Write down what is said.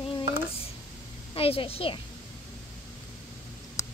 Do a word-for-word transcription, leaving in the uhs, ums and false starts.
Name is, oh, he's right here.